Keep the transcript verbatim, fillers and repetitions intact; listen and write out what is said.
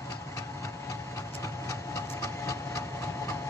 (no speech)